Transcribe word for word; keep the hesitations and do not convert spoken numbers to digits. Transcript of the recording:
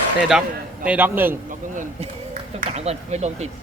เต้ด็อก เต้ด็อกหนึ่ง ล็อกน้ำเงินต้องสามก่อนไม่ลงติด